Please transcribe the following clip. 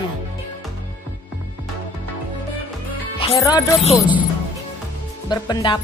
Herodotus berpendapat.